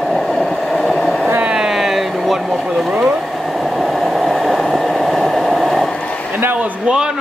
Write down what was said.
And one more for the road. And that was one